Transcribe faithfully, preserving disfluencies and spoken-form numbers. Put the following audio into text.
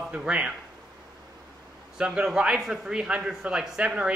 The ramp. So I'm gonna ride for three hundred for like seven or eight.